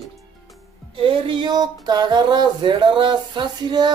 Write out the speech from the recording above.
এরিও কাগারা জেডারা সাসিরা।